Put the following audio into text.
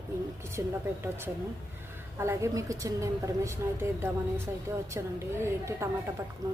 కిచెన్లో పెట్టొచ్చాను. అలాగే మీకు చిన్న ఇన్ఫర్మేషన్ అయితే ఇద్దామనేసి అయితే వచ్చానండి. ఏంటి టమాటా పట్టుకుని.